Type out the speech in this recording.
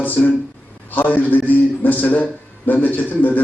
Partisi'nin hayır dediği mesele memleketin ve